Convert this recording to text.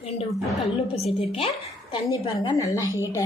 2 உப்பு கல் உப்பு சேர்த்திருக்கேன். தண்ணி பாருங்கள் நல்லா ஹீட்டாக.